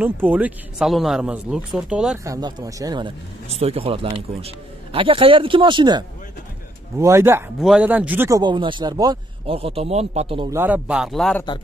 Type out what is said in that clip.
Полик, salonlarimiz lyuks, o'rtoqlar, hamda avtomashina mana стойка holatlarini ko'rinishi. Aka, qayerdagi mashina? Buvayda. Buvaydadan juda ko'p obunachilar bor. Orqa tomon потолок lari, barlar.